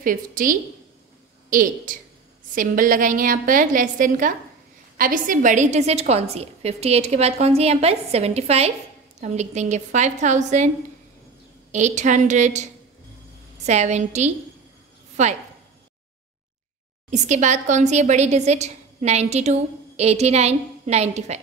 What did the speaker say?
58। Symbol लगाएंगे यहाँ पर लेस देन का। अब इससे बड़ी डिजिट कौन सी है? 58 के बाद कौन सी है यहाँ पर? 75। तो हम लिख देंगे 5875। इसके बाद कौन सी है बड़ी डिजिट? 92, 89, 95।